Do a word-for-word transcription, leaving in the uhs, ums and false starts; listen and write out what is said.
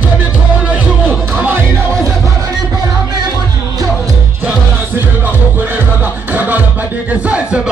Mikono juu kama inawezekana nipe na mimi. Njagala nsibengako kuneraga, njagala badigezeze.